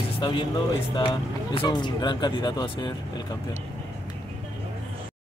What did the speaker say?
Se está viendo, es un gran candidato a ser el campeón.